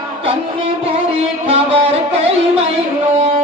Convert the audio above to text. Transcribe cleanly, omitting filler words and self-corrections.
کنی بری خبر کوئی مینوں۔